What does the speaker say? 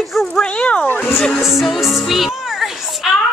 Ground. So sweet.